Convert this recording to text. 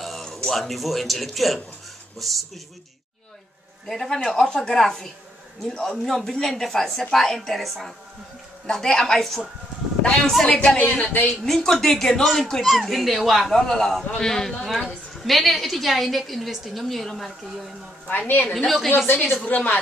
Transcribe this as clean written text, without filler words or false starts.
Ou à niveau intellectuel, quoi. Moi, c'est ce que je veux dire. Léegi dafa ne orthographe yi ñun ñoom bi ñu leen defal, c'est pas intéressant ndax day am ay faute, ndax ñu Sénégalais yi niñ ko déggee noonu lañ koy bindee. Bindee, waaw. Loolu la wax. Waaw, mais nee na étudiants yi nekk université ñoom ñooy remarqué yooyu noonu. Waaw, nee na Ñoom ñoo koy gis. Ñoom dañuy def remarque.